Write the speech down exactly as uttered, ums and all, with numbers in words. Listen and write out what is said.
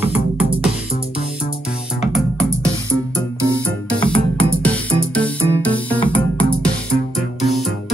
(no speech)